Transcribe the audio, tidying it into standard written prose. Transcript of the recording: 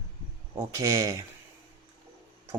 โอเค